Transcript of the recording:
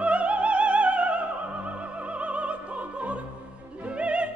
Cor.